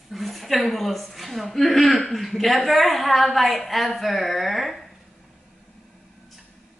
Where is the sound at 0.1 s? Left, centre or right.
Centre.